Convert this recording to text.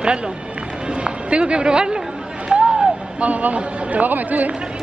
Probarlo. Tengo que probarlo. Vamos, vamos. Te lo vas a comer tú, ¿eh?